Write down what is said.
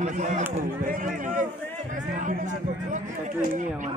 Tapi ini yang.